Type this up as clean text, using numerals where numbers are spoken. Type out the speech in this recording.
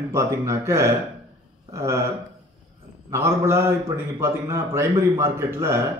பார்த்தீங்கன்னாக்க நார்மலாக இப்போ நீங்கள் பார்த்தீங்கன்னா ப்ரைமரி மார்க்கெட்டில்.